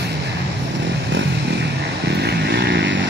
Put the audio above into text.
(no speech)